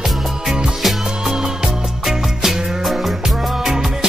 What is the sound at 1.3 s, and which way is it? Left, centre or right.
Music, centre.